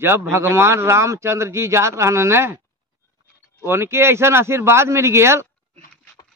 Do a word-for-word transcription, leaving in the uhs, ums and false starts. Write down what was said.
जब भगवान रामचंद्र जी जात रहन ने, उनके ऐसा आशीर्वाद मिल गया।